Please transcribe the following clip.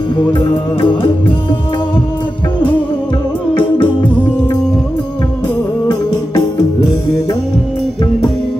मुलाकात हो न हो, लग जा गले।